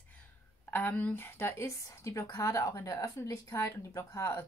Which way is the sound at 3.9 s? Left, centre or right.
Left.